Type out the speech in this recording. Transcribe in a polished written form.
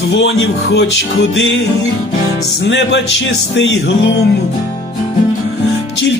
Дзвонів хоч куди, з неба чистий глум. Тільки